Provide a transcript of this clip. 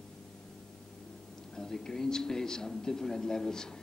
The green space on different levels.